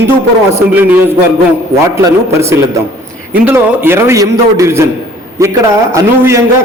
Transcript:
Hindupuram assembly నియోజకవర్గం వాట్లను పరిశీలిద్దాం. ఇందులో 28వ డివిజన్, ఇక్కడ అనూహ్యంగా